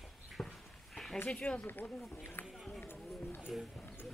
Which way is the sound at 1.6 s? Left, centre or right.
Left.